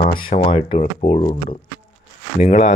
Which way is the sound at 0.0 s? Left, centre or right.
Left.